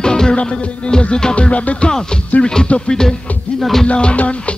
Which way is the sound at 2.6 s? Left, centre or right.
Left.